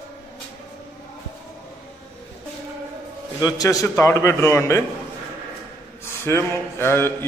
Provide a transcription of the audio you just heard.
ఇది వచ్చేసి third bedroom అండి. సేమ్.